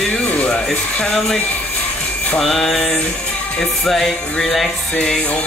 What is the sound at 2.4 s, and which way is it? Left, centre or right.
Music, centre.